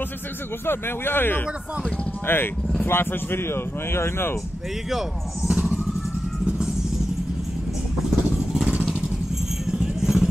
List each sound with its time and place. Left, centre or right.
0.7 s speech: left
5.5 s emergency vehicle: right
8.4 s vehicle: centre